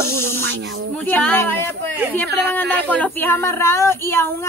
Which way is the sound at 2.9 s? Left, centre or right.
Centre.